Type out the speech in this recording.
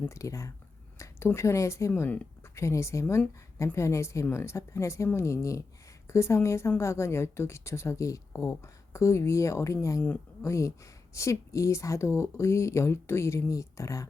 들이라. 동편의 세 문, 북편의 세 문, 남편의 세 문, 서편의 세 문이니 그 성의 성곽은 12 기초석이 있고 그 위에 어린 양의 12사도의 12 이름이 있더라.